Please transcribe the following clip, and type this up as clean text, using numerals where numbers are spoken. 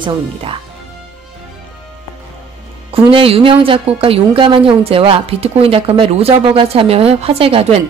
예정입니다. 국내 유명 작곡가 용감한 형제와 비트코인닷컴의 로저버가 참여해 화제가 된